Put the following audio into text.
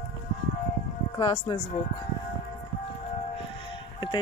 Классный звук. Это